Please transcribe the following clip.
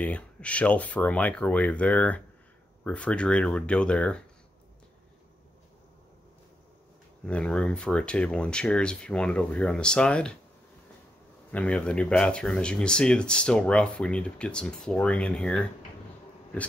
A shelf for a microwave there. Refrigerator would go there. And then room for a table and chairs if you want it over here on the side. And then we have the new bathroom. As you can see, it's still rough. We need to get some flooring in here. Just